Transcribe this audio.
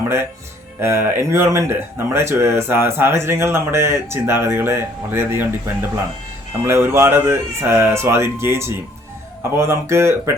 നമ്മുടെ എൻവയോൺമെൻറ്റ്, നമ്മുടെ സാഹചര്യങ്ങൾ നമ്മുടെ ചിന്താഗതികളെ വളരെയധികം ഡിപ്പെൻഡബിളാണ്. നമ്മളെ ഒരുപാടത് സ്വാധീനിക്കുകയും ചെയ്യും. അപ്പോൾ നമുക്ക്.